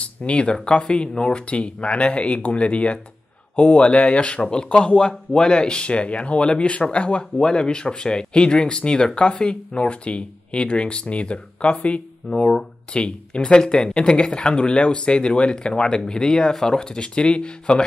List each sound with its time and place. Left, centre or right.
0.0 s speech: left